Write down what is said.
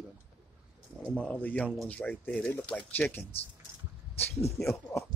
One of my other young ones right there. They look like chickens.